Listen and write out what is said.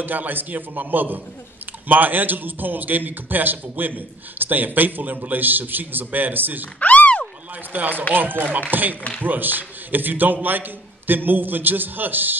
Got like skin from my mother. Maya Angelou's poems gave me compassion for women. Staying faithful in relationships, cheating's a bad decision. My lifestyle's an art form, I paint and brush. If you don't like it, then move and just hush.